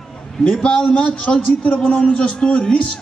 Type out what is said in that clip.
नेपालमा चलचित्र बनाउनु जस्तो रिस्क।